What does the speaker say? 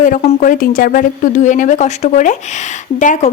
এরকম করে 3-4 বার একটু ধুয়ে নেবে কষ্ট করে। দেখো।